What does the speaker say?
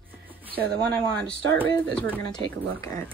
So the one I wanted to start with is we're going to take a look at